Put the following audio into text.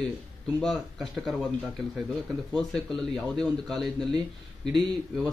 ತುಂಬ ಕಷ್ಟಕರವಾದಂಥ ಕೆಲಸ ಇದು. ಯಾಕಂದರೆ ಫೋರ್ತ್ ಸೈಕಲಲ್ಲಿ ಯಾವುದೇ ಒಂದು ಕಾಲೇಜಿನಲ್ಲಿ ಇಡೀ ವ್ಯವಸ್ಥೆ.